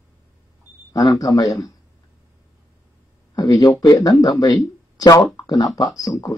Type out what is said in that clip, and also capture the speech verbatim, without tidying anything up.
អាហ្នឹងថាម៉េចហ្នឹងហើយវាយកពាក្យហ្នឹងដើម្បីចោទគណបក្សសង្គ្រោះ។